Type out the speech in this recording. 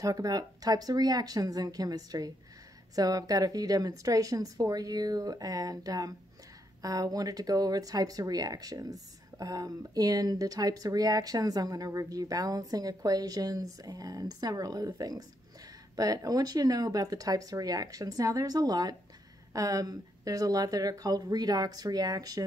Talk about types of reactions in chemistry. So I've got a few demonstrations for you, and I wanted to go over the types of reactions. In the types of reactions, I'm going to review balancing equations and several other things. But I want you to know about the types of reactions. Now, there's a lot. There's a lot that are called redox reactions.